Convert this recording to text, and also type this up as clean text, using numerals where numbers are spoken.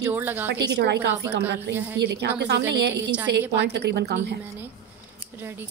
जोड़ लगा पट्टी की चौड़ाई काफ़ी कम रख रही हूँ। ये देखिए आपके सामने ही है, 1 इंच से 1 पॉइंट तकरीबन कम है। मैंने रेडी।